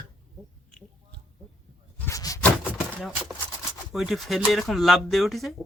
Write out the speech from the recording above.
ওইটি ফেললে এরকম লাফ দিয়ে উঠেছে।